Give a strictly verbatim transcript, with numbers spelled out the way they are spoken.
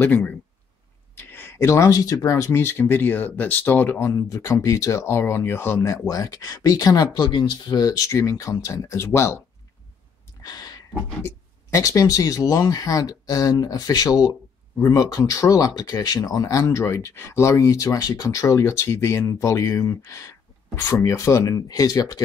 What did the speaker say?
Living room. It allows you to browse music and video that's stored on the computer or on your home network, but you can add plugins for streaming content as well. X B M C has long had an official remote control application on Android, allowing you to actually control your T V and volume from your phone. And here's the application.